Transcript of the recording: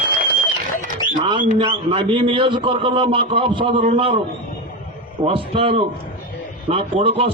నీ నియోజకవర్గంలో మా కాపు సోదరులు ఉన్నారు, వస్తాను. నా కొడుకు.